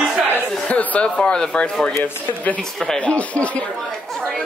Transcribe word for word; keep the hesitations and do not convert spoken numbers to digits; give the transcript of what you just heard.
So far, the first four gifts have been straight out.